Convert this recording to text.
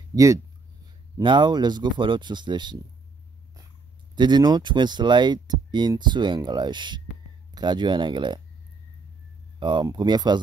Good. Now, let's go for the translation. Te di nou translate into English. Tradui an anglè. Premye fraz.